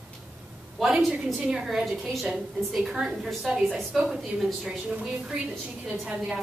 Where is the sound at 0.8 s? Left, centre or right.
Centre.